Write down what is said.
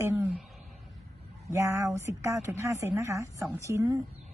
ซน ยาว 19.5 เซนนะคะ 2 ชิ้น